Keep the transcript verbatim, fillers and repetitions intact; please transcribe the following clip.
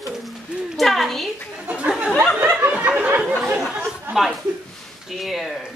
Daddy. My dear.